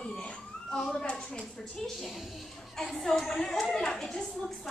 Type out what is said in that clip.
All about transportation. And so when you open it up, it just looks